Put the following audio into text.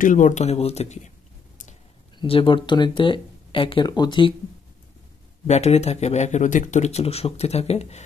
জটিল বর্তনী বলতে কি? যে বর্তনীতে একের অধিক ব্যাটারি থাকে বা একের অধিক তড়িৎচালক শক্তি থাকে।